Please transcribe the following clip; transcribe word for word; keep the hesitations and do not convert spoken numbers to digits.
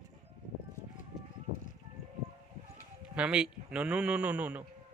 Mami, no no no no no no.